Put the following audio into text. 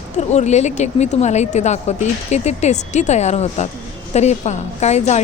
तर उरलेले केक मी तुम्हाला इथे दाखवते, इतके ते टेस्टी तयार होतात. तर हे पहा काय जाळी.